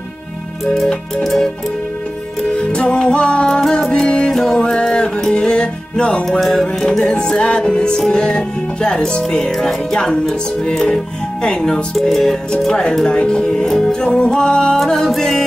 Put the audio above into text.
Don't wanna be nowhere but here, nowhere in this atmosphere, stratosphere, ionosphere, ain't no sphere that's bright like here. Don't wanna be.